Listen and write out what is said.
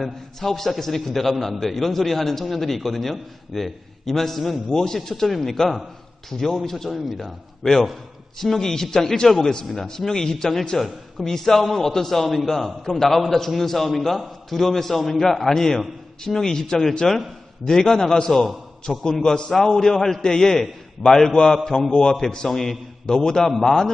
사업 시작했으니 군대 가면 안 돼. 이런 소리 하는 청년들이 있거든요. 네. 이 말씀은 무엇이 초점입니까? 두려움이 초점입니다. 왜요? 신명기 20장 1절 보겠습니다. 신명기 20장 1절. 그럼 이 싸움은 어떤 싸움인가? 그럼 나가면 다 죽는 싸움인가? 두려움의 싸움인가? 아니에요. 신명기 20장 1절. 내가 나가서 적군과 싸우려 할 때에 말과 병거와 백성이 너보다 많은